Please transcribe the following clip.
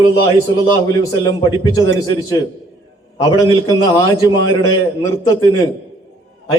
റസൂലുള്ളാഹി സ്വല്ലല്ലാഹു അലൈഹി വസല്ലം പഠിപ്പിച്ചതനുസരിച്ച് അവിടെ നിൽക്കുന്ന ഹാജിമാരുടെ നൃത്തത്തിന്.